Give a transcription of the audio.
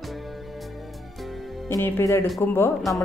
ഇനിയിപ്പോൾ ഇതെടുക്കുമ്പോൾ നമ്മൾ